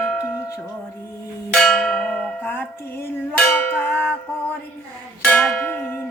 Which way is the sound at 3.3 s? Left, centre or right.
Left.